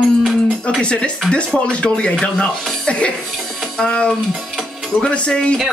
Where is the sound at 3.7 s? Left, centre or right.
Centre.